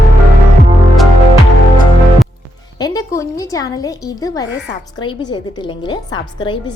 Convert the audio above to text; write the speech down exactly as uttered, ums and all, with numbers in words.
എന്റെ കുഞ്ഞു ചാനൽ ഇതുവരെ സബ്സ്ക്രൈബ് ചെയ്തിട്ടില്ലെങ്കിൽ സബ്സ്ക്രൈബ്.